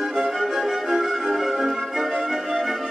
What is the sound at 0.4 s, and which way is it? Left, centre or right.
Music, centre.